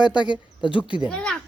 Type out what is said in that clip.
হয়ে থাকে তা যুক্তি দেন।